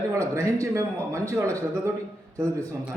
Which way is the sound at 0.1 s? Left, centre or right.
Right.